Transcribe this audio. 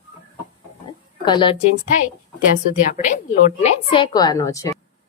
Colour change થાય ત્યાં સુધી આપણે લોટને શેકવાનો છે.